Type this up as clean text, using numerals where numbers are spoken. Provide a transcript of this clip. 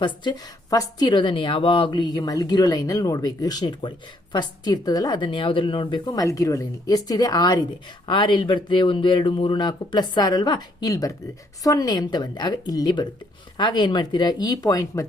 First ಇರೋದನ್ನು ಯಾವಾಗಲೂ ಹೀಗೆ ಮಲಗಿರೋ ಲೈನಲ್ಲಿ ನೋಡಬೇಕು. ಯೋಚನೆ ಇಟ್ಕೊಳ್ಳಿ. ಫಸ್ಟ್ ಇರ್ತದಲ್ಲ, ಅದನ್ನು ಯಾವುದ್ರಲ್ಲಿ ನೋಡಬೇಕು? ಮಲಗಿರೋ ಲೈನ್. ಎಷ್ಟಿದೆ? ಆರಿದೆ. ಆರು ಎಲ್ಲಿ ಬರ್ತದೆ? ಒಂದು, ಎರಡು, ಮೂರು, ನಾಲ್ಕು, ಪ್ಲಸ್ ಆರು ಅಲ್ವಾ? ಇಲ್ಲಿ ಬರ್ತದೆ. 0 ಅಂತ ಬಂದೆ, ಆಗ ಇಲ್ಲಿ ಬರುತ್ತೆ. ಆಗ ಏನು ಮಾಡ್ತೀರಾ? ಈ ಪಾಯಿಂಟ್ ಮತ್ತು.